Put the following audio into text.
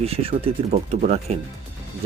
বিশেষ অতিথির বক্তব্য রাখেন।